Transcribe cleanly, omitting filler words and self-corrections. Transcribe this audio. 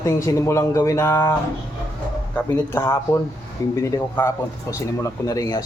Ating sinimulang gawin na cabinet kahapon. Yung binili ko kahapon, tapos sinimulan ko na rin.